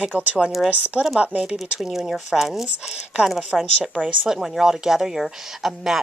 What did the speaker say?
Two on your wrist. Split them up maybe between you and your friends. Kind of a friendship bracelet. And when you're all together, you're a match.